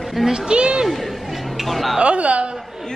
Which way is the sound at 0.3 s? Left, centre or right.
Right.